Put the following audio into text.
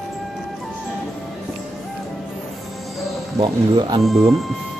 Bọ ngựa ăn bướm.